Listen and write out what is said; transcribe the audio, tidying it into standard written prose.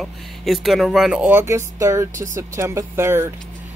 It's going to run August 3rd to September 3rd.